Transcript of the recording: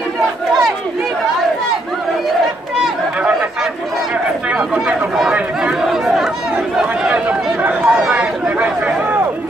Les VTC, vous pouvez rester à côté de vos véhicules pour essayer de vous faire enlever les véhicules.